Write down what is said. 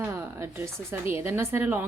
Dresses అది ఏదన్నా సరే లాంగ్.